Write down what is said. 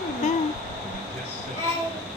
হ্যাঁ।